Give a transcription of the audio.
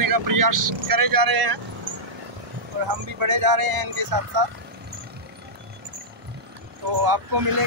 का प्रयास करे जा रहे हैं और हम भी बढ़े जा रहे हैं इनके साथ साथ। तो आपको मिलेगा।